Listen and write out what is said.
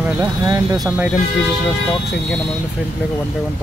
And some items stocks இங்கே நம்ம வந்து ஃப்ரண்ட்டில் one by one.